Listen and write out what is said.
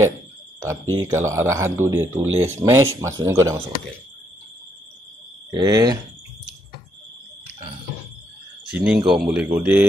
Tapi kalau arahan tu dia tulis mesh, maksudnya kau dah masuk poket. Okey. Sini kau boleh godeh.